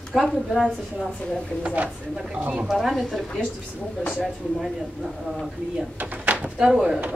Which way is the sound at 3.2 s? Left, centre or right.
Centre.